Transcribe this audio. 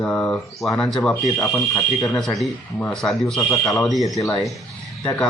वाहनांच्या बाबतीत आपण खात्री करण्यासाठी 7 दिवसाचा कालावधी घेतलेला आहे. त्या.